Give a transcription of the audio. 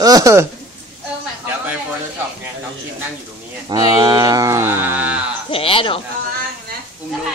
เออ หมายความ เดี๋ยวไป Photoshop ไงน้องคิมนั่งอยู่ตรงนี้ไง อ่า แผลเนาะ อุ้มลูก